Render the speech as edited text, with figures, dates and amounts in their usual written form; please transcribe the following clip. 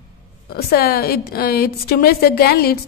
So it stimulates the gland, leads